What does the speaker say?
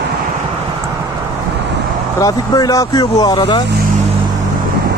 Trafik böyle akıyor bu arada.